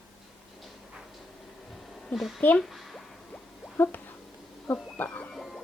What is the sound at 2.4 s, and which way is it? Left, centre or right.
Speech, left.